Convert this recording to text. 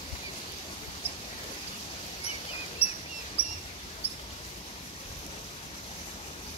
(no speech)